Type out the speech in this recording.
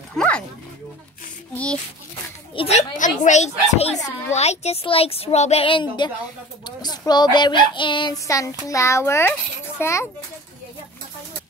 Come on. Yeah. Is it a great taste white, just like strawberry and sunflower? Said.